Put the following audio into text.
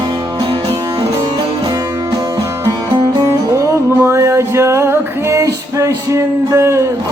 Olmayacak iş peşinde.